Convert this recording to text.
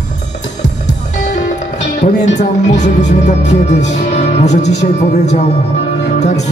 Pamiętam, może byśmy tak kiedyś, może dzisiaj powiedział, tak.